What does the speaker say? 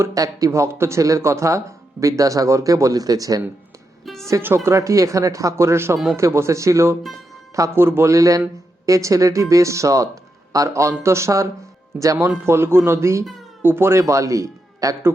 একটি ভক্ত ছেলের কথা বিদ্যাসাগরকে বলিতেছেন। সে ছোকরাটি এখানে ঠাকুরের সম্মুখে বসেছিল। ঠাকুর বলিলেন, এ ছেলেটি বেশ সৎ, আর অন্তঃসার যেমন ফল্গু নদী, উপরে বালি, একটু।